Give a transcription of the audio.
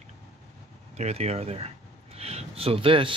There they are there. So this